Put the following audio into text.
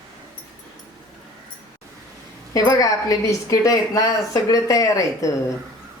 हे बघा, आपले बिस्किट आहेत ना, सगळे तयार आहेत.